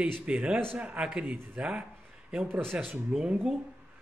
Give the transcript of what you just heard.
Esperança, acreditar, é um processo longo.